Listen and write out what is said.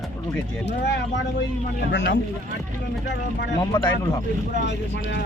রুখেছি। আপনার নাম? মোহাম্মদ আইনুল হক।